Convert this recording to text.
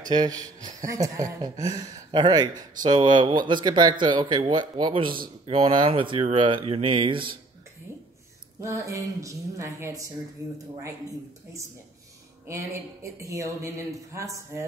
Tish. Hi, Todd. All right. So let's get back to, okay, what was going on with your knees? Okay. Well, in June, I had surgery with the right knee replacement, and it healed, and in the process,